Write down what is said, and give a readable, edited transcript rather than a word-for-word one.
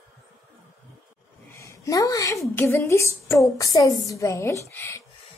Now I have given the strokes as well.